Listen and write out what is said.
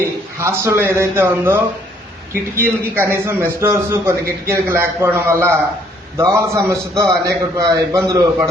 హాస్టల్లో ఏదైతే ఉందో కిటికీలకి కనీసం మెస్ డోర్స్ కొన్ని కిటికీలకి లేకపోవడం వల్ల దోమల సమస్యతో అనేక ఇబ్బందులు.